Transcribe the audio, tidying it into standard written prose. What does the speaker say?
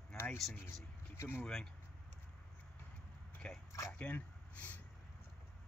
Nice and easy. Keep it moving. Okay, back in.